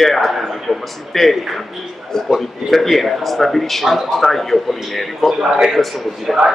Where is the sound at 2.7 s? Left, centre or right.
Centre.